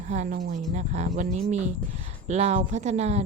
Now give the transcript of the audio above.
ฮานอยนะคะ วันนี้มี ลาวพัฒนา